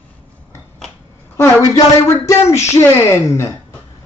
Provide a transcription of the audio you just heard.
All right, we've got a redemption.